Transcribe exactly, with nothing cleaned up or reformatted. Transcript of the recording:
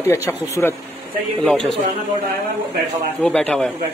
ही अच्छा खूबसूरत लॉट है इसमें। वो बैठा हुआ है।